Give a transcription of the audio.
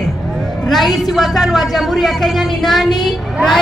Rais wa tano wa Jamhuri ya Kenya ni nani?